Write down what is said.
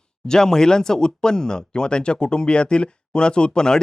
ज्या महिलांचं उत्पन्न किंवा त्यांच्या कुटुंबियातील कुणाचं उत्पन्न.